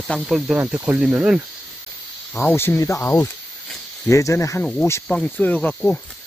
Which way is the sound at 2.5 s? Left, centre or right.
Left.